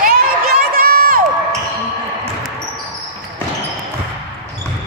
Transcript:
Diego!